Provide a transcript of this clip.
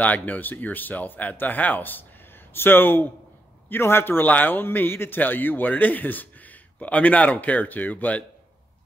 Diagnose it yourself at the house. So you don't have to rely on me to tell you what it is. I mean, I don't care to, but